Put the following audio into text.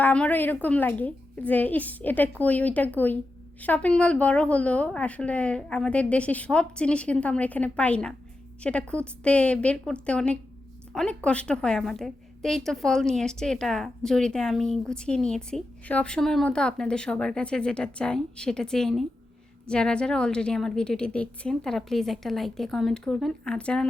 আমারও এরকম লাগে যে ইস, এটা কই ওইটা কই। শপিং মল বড় হলো আসলে আমাদের দেশে সব জিনিস কিন্তু আমরা এখানে পাই না, সেটা খুঁজতে বের করতে অনেক অনেক কষ্ট হয় আমাদের। তো এই তো ফল নিয়ে এসছে, এটা ঝুড়িতে আমি গুছিয়ে নিয়েছি। সব সময়ের মতো আপনাদের সবার কাছে যেটা চাই সেটা চেয়ে নিই। যারা যারা অলরেডি আমার ভিডিওটি দেখছেন তারা প্লিজ একটা লাইক দিয়ে কমেন্ট করবেন, আর যারা